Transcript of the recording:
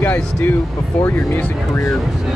Guys do before your music career?